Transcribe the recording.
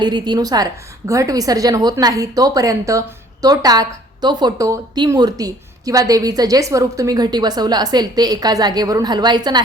रीतीनुसार घट विसर्जन होत नाही तोपर्यंत तो टाक, तो फोटो, ती मूर्ती किंवा देवीचं जे स्वरूप तुम्ही घटी बसवलं असेल ते एका जागेवरून हलवायचं नाही.